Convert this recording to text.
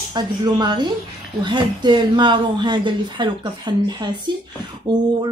هاد bleu marine وهاد ال marron هذا اللي بحال هكا بحال النحاسي.